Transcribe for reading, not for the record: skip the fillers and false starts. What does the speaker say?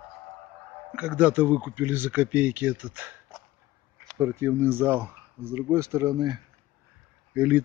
Когда-то выкупили за копейки этот спортивный зал. С другой стороны, элита.